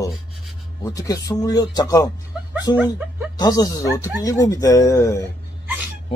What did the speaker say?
어떻게 26, 잠깐, 25에서 어떻게 7이 돼?